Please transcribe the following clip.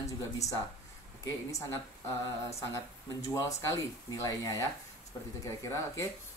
Juga bisa. Oke, ini sangat sangat menjual sekali nilainya ya. Seperti itu kira-kira. Oke.